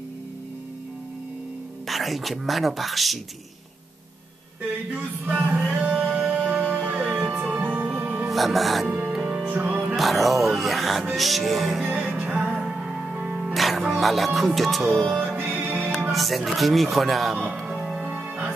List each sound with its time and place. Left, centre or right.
1.9 s speech: centre
5.0 s music: right
8.3 s speech: centre
8.8 s music: centre
9.5 s music: right
9.9 s speech: centre
11.8 s music: right
13.1 s music: right
13.5 s music: centre
15.2 s music: right
16.1 s speech: centre
17.6 s music: centre